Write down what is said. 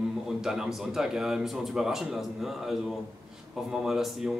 Und dann am Sonntag, ja, müssen wir uns überraschen lassen, ne? Also hoffen wir mal, dass die Jungs